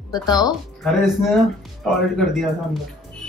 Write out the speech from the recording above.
बताओ। अरे इसने टॉयलेट कर दिया था अंदर।